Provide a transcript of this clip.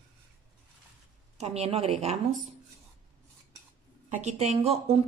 También lo agregamos. Aquí tengo un